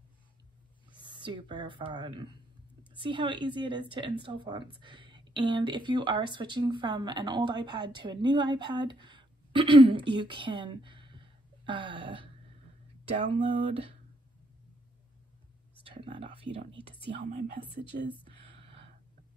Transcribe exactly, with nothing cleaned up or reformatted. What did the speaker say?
Super fun. See how easy it is to install fonts. And if you are switching from an old iPad to a new iPad, you can uh, download. Let's turn that off. You don't need to see all my messages.